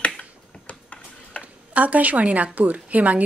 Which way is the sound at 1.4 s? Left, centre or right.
Left.